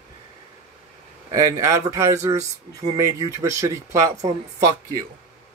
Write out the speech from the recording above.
And advertisers who made YouTube a shitty platform, fuck you.